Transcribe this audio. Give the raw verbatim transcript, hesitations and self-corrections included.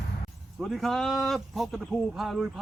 สวัสดีครับพบกับตะภูพาลุยพ